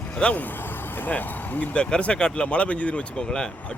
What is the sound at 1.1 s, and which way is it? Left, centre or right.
Speech, left.